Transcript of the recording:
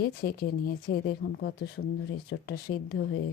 ছেঁকে নিয়েছি। দেখুন কত সুন্দর এঁচোড়টা সিদ্ধ হয়ে।